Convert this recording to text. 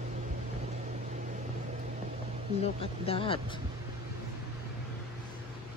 Look at that.